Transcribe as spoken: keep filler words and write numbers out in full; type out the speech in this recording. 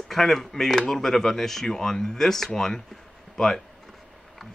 Kind of maybe a little bit of an issue on this one, but